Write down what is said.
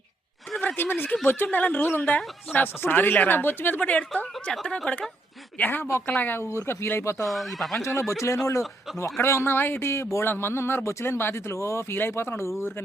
ప్రతి మనిషికి బొచ్చు ఉండాలని రూల్ ఉందా? సారీ లేరా. నా బొచ్చు మీద పడి ఏడుతావు చెత్తనా కొడక. యా బొక్కలాగా ఊరికే ఫీల్ అయిపోతావు. ఈ ప్రపంచంలో బొచ్చు లేని వాళ్ళు నువ్వు ఒక్కడే ఉన్నావా ఏంటి? బోల్డంత మంది ఉన్నారు బొచ్చు లేని బాధితులు. ఫీల్ అయిపోతున్నాడు ఊరికే.